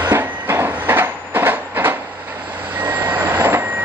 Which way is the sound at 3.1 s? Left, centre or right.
Right.